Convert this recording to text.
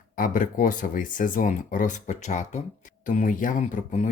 Абрикосовий сезон розпочато, тому я вам пропоную.